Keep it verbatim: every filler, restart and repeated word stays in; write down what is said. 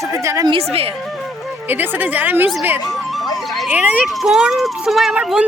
সাথে যারা মিশবে, এদের সাথে যারা মিশবে, এরা যে কোন সময় আমার বন্ধু।